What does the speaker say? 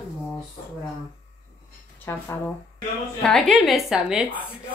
მოსვრა. ჩავყარო. აგერ მესამეც.